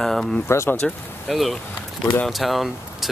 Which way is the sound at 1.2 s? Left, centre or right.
Centre.